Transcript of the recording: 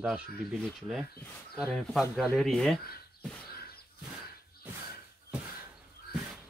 Da, și bibilicile care îmi fac galerie.